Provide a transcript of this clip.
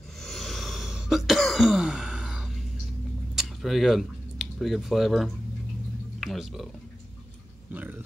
Pretty good. Pretty good flavor. Where's the bubble? There it is.